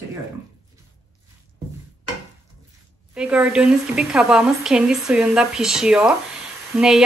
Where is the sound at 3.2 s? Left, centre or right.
Centre.